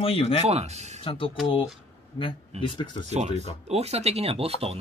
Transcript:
もいいよね。そうなんです。ちゃんとこう、ね、リスペクトしてるというか。大きさ的にはボスと同